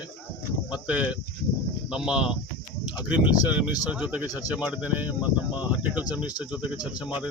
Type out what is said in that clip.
ಮತ್ತು ನಮ್ಮ agri minister ಜೊತೆಗೆ ಚರ್ಚೆ ಮಾಡಿದ್ದೇನೆ ಮತ್ತು ನಮ್ಮ ಹಾರ್ಟಿಕಲ್ಚರ್ ಮಿನಿಸ್ಟರ್ ಜೊತೆಗೆ ಚರ್ಚೆ ಮಾಡಿ.